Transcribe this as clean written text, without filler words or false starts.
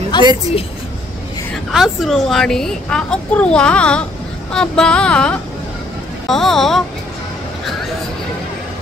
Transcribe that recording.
Asruwani, Akurwa, Aba. Oh.